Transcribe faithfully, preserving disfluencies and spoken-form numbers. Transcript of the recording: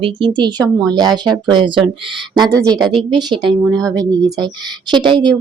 কিন্তু এইসব মলে আসার প্রয়োজন, না তো যেটা দেখবে সেটাই মনে হবে নিয়ে যাই, সেটাই।